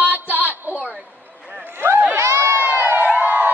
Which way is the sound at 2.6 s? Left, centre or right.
Right.